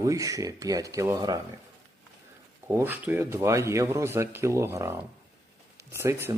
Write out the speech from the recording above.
Перевищує 5 кілограмів, коштує 2 євро за кілограм. Це ціна.